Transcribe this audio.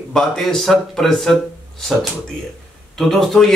बातें 100% सच होती है। तो दोस्तों, ये